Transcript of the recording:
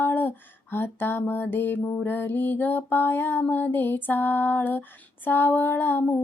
हातामध्ये मुरली ग पायामध्ये चाळ, सावळा.